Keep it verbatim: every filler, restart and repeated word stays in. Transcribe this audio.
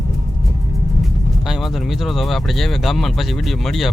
કાંઈ વાંધો નહીં મિત્રો, તો હવે આપણે જઈએ ગામમાં ને પછી વિડીયો મળીએ.